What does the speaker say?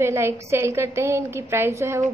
Like cell करते हैं। इनकी प्राइस जो है वो।